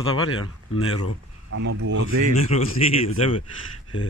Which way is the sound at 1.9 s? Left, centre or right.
Right.